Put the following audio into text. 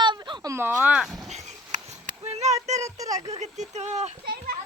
Ama. Mena tera tera gu keti tu.